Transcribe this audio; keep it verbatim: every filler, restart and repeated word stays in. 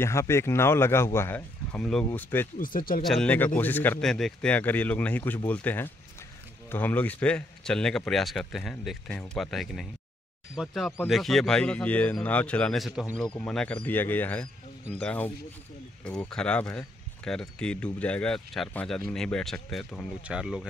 यहाँ पे एक नाव लगा हुआ है, हम लोग उस पर उससे चलकर चलने का कोशिश करते हैं, देखते हैं अगर ये लोग नहीं कुछ बोलते हैं तो हम लोग इस पर चलने का प्रयास करते हैं, देखते हैं हो पाता है कि नहीं। बच्चा देखिए भाई, ये नाव चलाने से तो हम लोग को मना कर दिया गया है, नाव वो ख़राब है, कह रहे कि डूब जाएगा, चार पांच आदमी नहीं बैठ सकते हैं, तो हम लोग चार लोग हैं।